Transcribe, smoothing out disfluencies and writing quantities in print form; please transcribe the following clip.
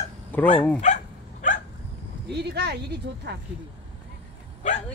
그럼. 이리가 이리 좋다 길이.